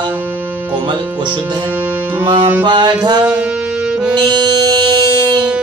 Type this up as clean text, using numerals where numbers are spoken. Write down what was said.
कोमल वो शुद्ध है। मा पा धा नी।